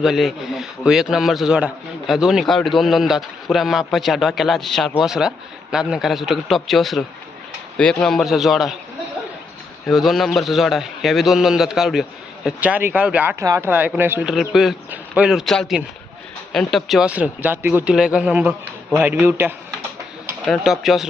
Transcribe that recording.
झाले. हो, एक नंबरचा जोडा. या दोन्ही कावडी दोन दोन दात, पुऱ्या मापाच्या, डोक्याला शार्प वस्त्र, नाद नाही करायचं, टॉपचे वस्त्र. ह्यो एक नंबरचा जोडा, ह्यो दोन नंबरचा जोडा. ह्या बी दोन दोन दात कावडी. या चारही कावडी 18 18 19 लिटर पहिलं चालतील. आणि टपचे वस्त्र, जाती गोतीला एकच नंबर, व्हाईट ब्युट्या आणि टॉपचे वस्त्र.